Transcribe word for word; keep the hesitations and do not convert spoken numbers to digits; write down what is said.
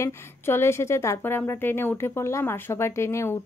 চলে এসেছে। তারপরে আমরা ট্রেনে উঠে পড়লাম। আর সবাই ট্রেনে।